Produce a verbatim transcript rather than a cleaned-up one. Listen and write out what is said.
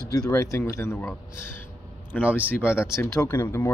To do the right thing within the world. And obviously, by that same token, the more